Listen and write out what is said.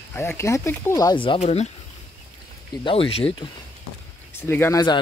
Aí aqui a gente tem que pular as árvores, né? E dar o jeito. Se ligar nas